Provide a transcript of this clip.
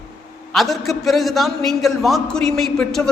அதற்கு பிறகுதான் நீங்கள் வாக்குரிமை பெற்றவர்.